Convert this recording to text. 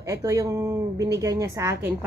Ito yung binigay niya sa akin.